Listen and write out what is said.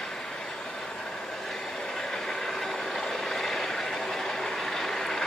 (no speech)